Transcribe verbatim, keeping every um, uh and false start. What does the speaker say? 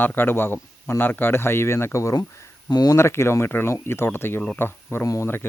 മണ്ണാർക്കാട് ഭാഗം, മണ്ണാർക്കാട് ഹൈവേ എന്നൊക്കെ വെറും മൂന്നര കിലോമീറ്ററുകളും ഈ തോട്ടത്തേക്കുള്ളൂ കേട്ടോ. വെറും മൂന്നര.